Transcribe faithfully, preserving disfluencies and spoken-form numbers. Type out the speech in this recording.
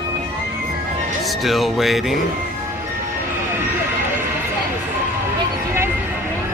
Still waiting.